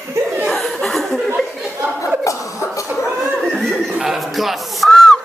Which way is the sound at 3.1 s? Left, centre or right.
Right.